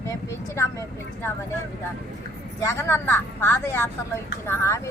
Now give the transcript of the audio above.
మేము పెంచినాం, మేము పెంచినామనే విధానం. జగనన్న పాదయాత్రలో ఇచ్చిన హామీ.